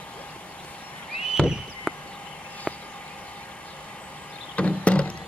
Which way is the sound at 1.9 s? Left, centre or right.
Centre.